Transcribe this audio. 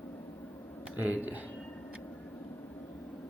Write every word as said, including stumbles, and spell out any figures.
এই যে।